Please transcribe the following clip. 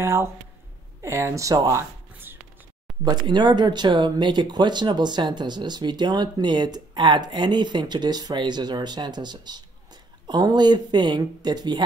And so on. But in order to make a questionable sentences, we don't need add anything to these phrases or sentences. Only thing that we